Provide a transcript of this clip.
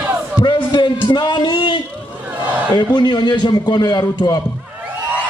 President nani? Hebu nionyeshe mkono ya Ruto hapo.